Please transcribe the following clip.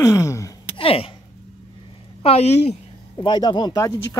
É. Aí vai dar vontade de